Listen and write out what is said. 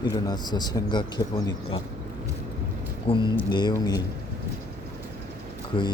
일어나서 생각해 보니까 꿈 내용이 거의.